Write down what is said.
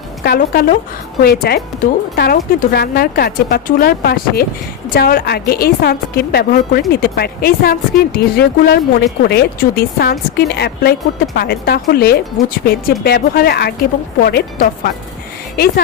কালো কালো হয়ে যায়, তো তারাও কিন্তু রান্নার কাজে বা চুলার পাশে যাওয়ার আগে এই সানস্ক্রিন ব্যবহার করে নিতে পারেন। এই সানস্ক্রিনটি রেগুলার মনে করে যদি সানস্ক্রিন অ্যাপ্লাই করতে পারেন, তাহলে বুঝবেন যে ব্যবহারের আগে এবং পরের তফাৎ। এই